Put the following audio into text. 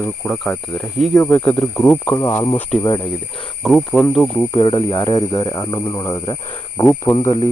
ಕೂಡ ಕಾಯ್ತಿದ್ದಾರೆ. ಹೀಗಿರಬೇಕಾದ್ರೆ ಗ್ರೂಪ್ಗಳು almost divide ಆಗಿದೆ. Group 1, group 2ರಲ್ಲಿ ಯಾರ್ಯಾರಿದ್ದಾರೆ ಅನ್ನೋದು ನೋಡೋದಾದರೆ, ಗ್ರೂಪ್ 1ರಲ್ಲಿ.